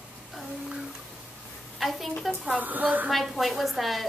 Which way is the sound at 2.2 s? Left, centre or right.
Centre.